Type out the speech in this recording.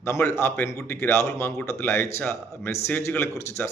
നമ്മൾ ആ പെൺകുട്ടിക്ക് രാഹുൽ മാങ്കൂട്ടത്തിൽ അയച്ച മെസ്സേജുകളെ കുറിച്ച് ചർച്ച.